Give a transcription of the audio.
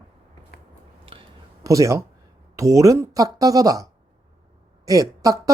보세요. 돌은 딱딱하다. 에.